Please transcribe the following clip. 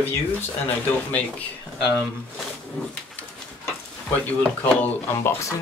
Reviews, and I don't make what you would call unboxing.